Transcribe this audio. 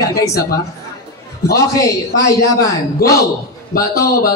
Isa pa. Okay, Pai, laban. Go! Bato, bato.